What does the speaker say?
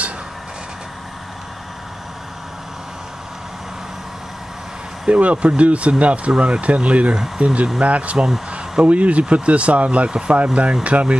It will produce enough to run a 10-liter engine maximum, but we usually put this on like a 5.9 Cummins.